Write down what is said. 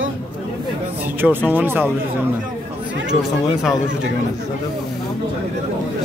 34 сомонӣ савдо шуд. 34 сомонӣ савдо шуд.